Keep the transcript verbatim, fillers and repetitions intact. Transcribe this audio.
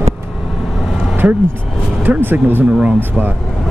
Turn, turn signal's in the wrong spot.